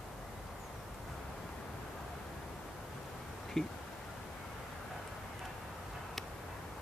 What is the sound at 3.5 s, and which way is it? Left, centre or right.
Speech, centre.